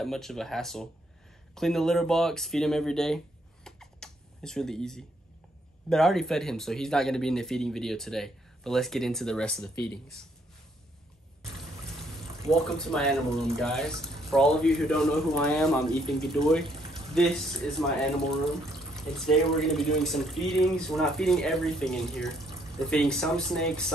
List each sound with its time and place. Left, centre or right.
0.0 s speech: centre
3.6 s computer keyboard: centre
5.9 s speech: centre
12.0 s speech: centre